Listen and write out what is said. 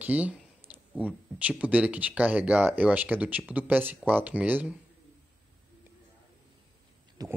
Aqui, o tipo dele aqui de carregar, eu acho que é do tipo do PS4 mesmo. Do